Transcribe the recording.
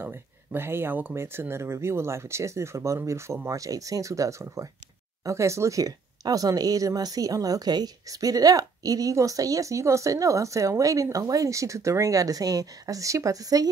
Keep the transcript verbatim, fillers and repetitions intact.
But hey, y'all, welcome back to another review of Life with Chastity for the Bold and Beautiful, March eighteenth, two thousand twenty-four. Okay, so look here. I was on the edge of my seat. I'm like, okay, spit it out. Either you gonna say yes or you gonna say no. I said, I'm waiting, I'm waiting. She took the ring out of his hand. I said, she about to say yes.